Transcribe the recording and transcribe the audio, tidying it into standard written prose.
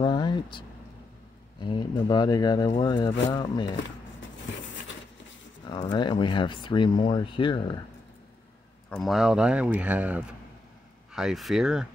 Right. Ain't nobody gotta worry about me. Alright, and we have three more here. From Wildeye, we have High Fear.